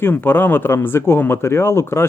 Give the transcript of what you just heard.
Яким параметрам, з якого матеріалу краще.